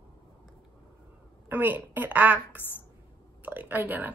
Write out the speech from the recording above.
I mean, it acts like identical.